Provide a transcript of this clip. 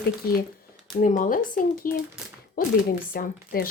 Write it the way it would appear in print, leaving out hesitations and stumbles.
Такі немалесенькі. Подивимося теж.